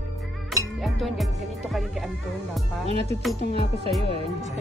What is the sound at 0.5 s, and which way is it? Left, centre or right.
Music, centre.